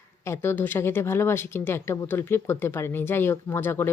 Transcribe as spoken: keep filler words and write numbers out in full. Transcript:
এত ধোসা খেতে ভালোবাসে, কিন্তু একটা বোতল ফ্লিপ করতে পারেনি। যাই হোক, মজা করে।